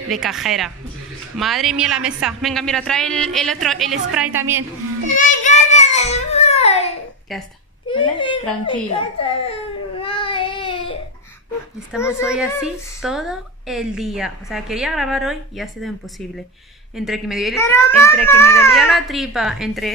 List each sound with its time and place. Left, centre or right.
0.1 s speech: centre
5.2 s a sound: left
7.9 s speech: centre
9.2 s baby cry: centre
11.9 s speech: centre
16.9 s speech: centre